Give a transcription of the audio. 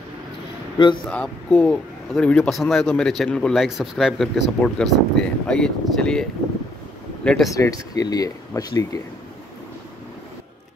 बस आपको अगर वीडियो पसंद आए तो मेरे चैनल को लाइक सब्सक्राइब करके सपोर्ट कर सकते हैं। आइए चलिए लेटेस्ट रेट्स के लिए मछली के।